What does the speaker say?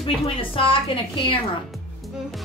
Between a sock and a camera.